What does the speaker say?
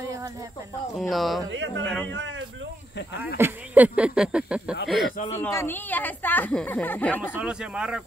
No. No, pero solo Sin canillas está. Digamos, solo se amarra.